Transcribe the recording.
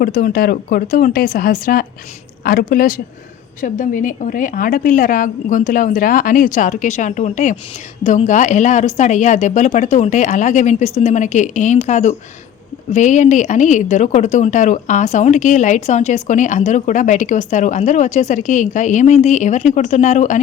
కొడుతూ ఉంటారు. కొడుతూ ఉంటే సహస్ర అరుపుల శబ్దం విని, ఒరే ఆడపిల్లరా గొంతులా ఉందిరా అని చారుకేశ అంటూ ఉంటే, దొంగ ఎలా అరుస్తాడయ్యా, దెబ్బలు పడుతూ ఉంటే అలాగే వినిపిస్తుంది మనకి, ఏం కాదు వేయండి అని ఇద్దరు కొడుతూ ఉంటారు. ఆ సౌండ్కి లైట్స్ ఆన్ చేసుకొని అందరూ కూడా బయటికి వస్తారు. అందరూ వచ్చేసరికి ఇంకా ఏమైంది, ఎవరిని కొడుతున్నారు అని.